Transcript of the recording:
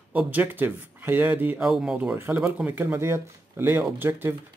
Objective حيادي أو موضوعي. خلي بالكم الكلمة ديت اللي هي objective.